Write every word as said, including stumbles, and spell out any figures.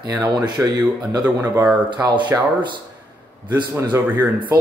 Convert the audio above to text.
And I want to show you another one of our tile showers. This one is over here in full.